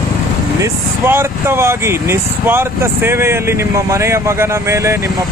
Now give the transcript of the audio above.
ನಿಸ್ವಾರ್ಥವಾಗಿ, ನಿಸ್ವಾರ್ಥ ಸೇವೆಯಲ್ಲಿ ನಿಮ್ಮ ಮನೆಯ ಮಗನ ಮೇಲೆ ನಿಮ್ಮ.